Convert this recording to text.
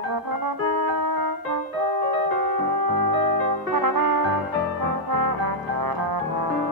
(no speech)